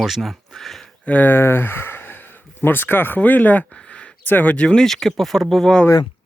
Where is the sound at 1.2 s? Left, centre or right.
Left.